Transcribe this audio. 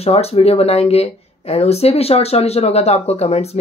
Shorts video बनाएंगे and उससे भी शॉर्ट सॉल्यूशन होगा तो आपको कमेंट्स में।